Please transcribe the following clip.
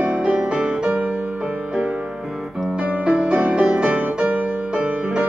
(no speech)